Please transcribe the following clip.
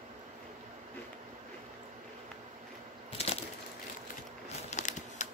(no speech)